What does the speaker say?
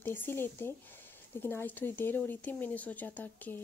देसी लेते हैं, लेकिन आज थोड़ी देर हो रही थी। मैंने सोचा था कि।